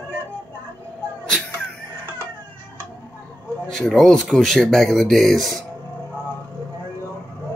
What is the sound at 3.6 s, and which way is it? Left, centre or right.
Speech, centre.